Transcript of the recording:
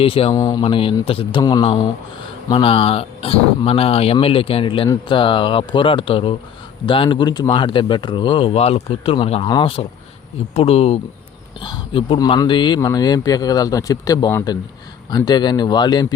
చేసాము, మనం ఎంత సిద్ధంగా ఉన్నాము, మన మన ఎమ్మెల్యే క్యాండిడేట్లు ఎంత పోరాడతారు, దాని గురించి మాట్లాడితే బెటరు. వాళ్ళ పొత్తులు మనకు అనవసరం. ఇప్పుడు మనది మనం ఏం పీకగలుగుతాం చెప్తే బాగుంటుంది. అంతేగాని వాళ్ళు ఏం.